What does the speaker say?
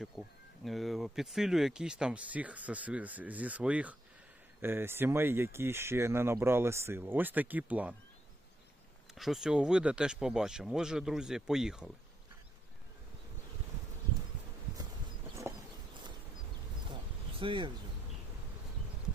Підсилю якісь там всіх зі своїх сімей, які ще не набрали силу. Ось такий план. Що з цього вийде, теж побачимо. Отже, друзі, поїхали. Так, все я взяв.